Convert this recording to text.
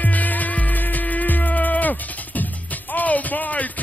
Oh my